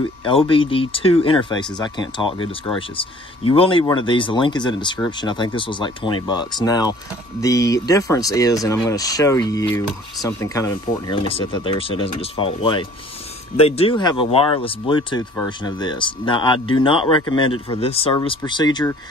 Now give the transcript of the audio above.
OBD2 interfaces. I can't talk, goodness gracious. You will need one of these. The link is in the description. I think this was like 20 bucks. Now, the difference is, and I'm going to show you something kind of important here. Let me set that there so it doesn't just fall away. They do have a wireless Bluetooth version of this. Now, I do not recommend it for this service procedure.